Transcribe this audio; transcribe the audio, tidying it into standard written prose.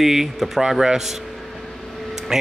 The progress.